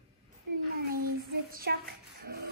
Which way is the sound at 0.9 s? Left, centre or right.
Right.